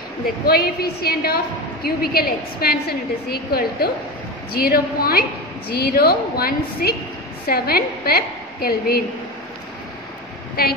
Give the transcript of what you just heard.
The coefficient of cubical expansion, it is equal to 0.0167 per Kelvin. Thank.